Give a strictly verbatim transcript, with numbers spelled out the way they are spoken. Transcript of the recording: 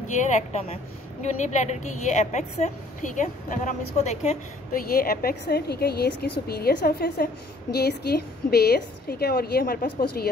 ये रेक्टम है। Urinary bladder की ये एपेक्स है, ठीक है। अगर हम इसको देखें तो ये एपेक्स है, ठीक है, ये इसकी सुपीरियर सरफेस है, ये इसकी बेस, ठीक है, और ये हमारे पास पोस्टीरियर।